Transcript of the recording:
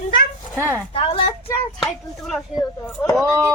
হ্যাঁ। তাহলে হচ্ছে ছাই তুলতে কোনো অসুবিধা হতো না। ও।